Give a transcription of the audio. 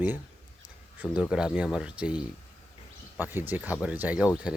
সুন্দর করে আমি আমার যেই পাখির যে খাবারের জায়গা ওইখানে।